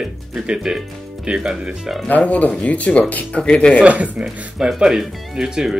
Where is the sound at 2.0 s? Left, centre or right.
Left.